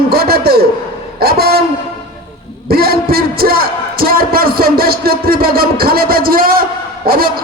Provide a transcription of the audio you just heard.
ঘটাতে এবং বিএনপির চেয়ারপারসন দেশনেত্রী বেগম খালেদা জিয়া এবং।